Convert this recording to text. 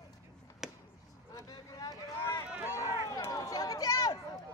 Get down, get down!